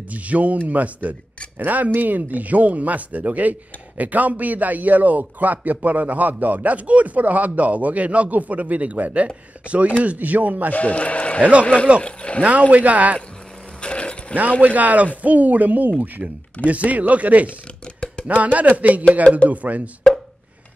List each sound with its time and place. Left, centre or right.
0.1 s a man's voice: right
10.7 s speech: left
12.0 s a sound: left
12.4 s a man's voice: right
13.7 s a sound: left
14.6 s a man's voice: right
16.2 s a man's voice: right